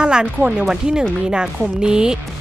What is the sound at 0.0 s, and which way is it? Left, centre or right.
A woman's voice, centre.